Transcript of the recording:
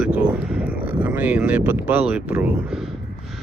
А ми не подбали про.